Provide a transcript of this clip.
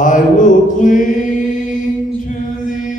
I will cling to thee.